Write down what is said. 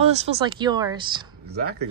Oh, this feels like yours. Exactly.